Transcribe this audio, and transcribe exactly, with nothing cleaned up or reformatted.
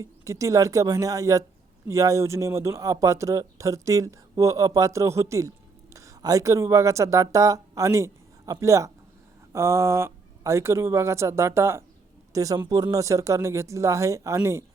किती लाडक्या बहिणी या या योजनेमधून अपात्र ठरतील व अपात्र होतील. आयकर विभागाचा डाटा आणि आपल्या आयकर विभागाचा डाटा ते संपूर्ण सरकारने घेतलेला आहे आणि.